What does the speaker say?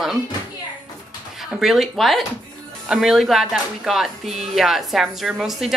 I'm really, what? I'm really glad that we got the Sam's room mostly done.